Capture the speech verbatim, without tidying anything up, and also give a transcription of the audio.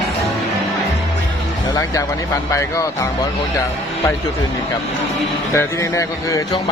เดี๋ยวหลังจากวันนี้ผ่านไปก็ทางบอสคงจะไปจุดอื่นอีกครับ แต่ที่แน่ๆก็คือช่วง